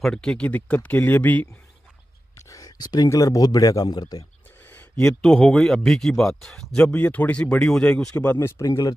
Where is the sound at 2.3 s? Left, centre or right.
Left.